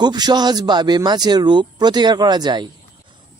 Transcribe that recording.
খুব সহজভাবে মাছের রোগ প্রতিকার করা যায়।